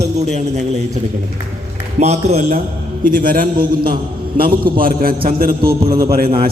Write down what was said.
കൂടെയാണ് ഞങ്ങൾ ഏറ്റെടുക്കുന്നത്. മാത്രമല്ല, ഇനി വരാൻ പോകുന്ന നമുക്ക് പാർക്കാൻ ചന്ദനത്തോപ്പുകൾ എന്ന് പറയുന്ന.